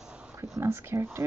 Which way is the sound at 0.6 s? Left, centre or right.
Right.